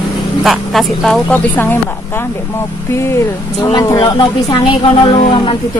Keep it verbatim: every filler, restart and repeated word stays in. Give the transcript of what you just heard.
Tak kasih tahu kok pisangnya Mbak Kah di mobil. Sampean delokno pisange kono lho, aman.